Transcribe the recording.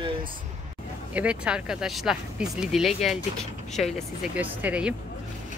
Evet arkadaşlar, biz Lidl'e geldik. Şöyle size göstereyim.